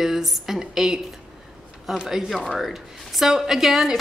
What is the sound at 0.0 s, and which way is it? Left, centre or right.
Speech, centre.